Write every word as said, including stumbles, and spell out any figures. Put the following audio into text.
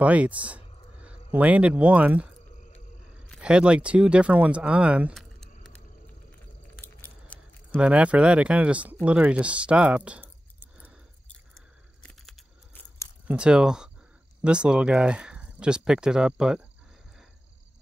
bites. Landed one, had like two different ones on. And then after that, it kind of just literally just stopped until this little guy just picked it up. But